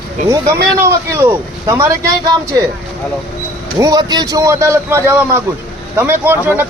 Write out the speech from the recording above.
હું ગમે એનો વકીલ હોઉં, તમારે ક્યાંય કામ છે? હું વકીલ છું, હું અદાલતમાં જવા માંગુ છું. તમે કોણ છો?